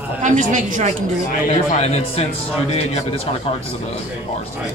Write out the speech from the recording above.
I'm just making sure I can do it. No, you're fine. And then since you did, you have to discard a card because of the bars.